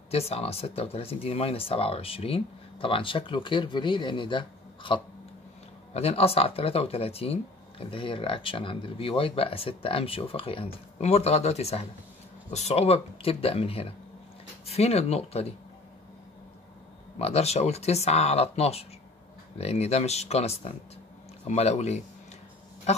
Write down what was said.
9 ناقص 36 دي minus 27. طبعا شكله curve ليه؟ لأن ده خط. بعدين أصعد 33 اللي هي ال reaction عند ال B Y بقى 6، أمشي أفقي أنزل. الأمور لغاية دلوقتي سهلة، الصعوبة بتبدأ من هنا. فين النقطة دي؟ ما أقدرش أقول 9 على 12 لأن ده مش constant. أمال أقول إيه؟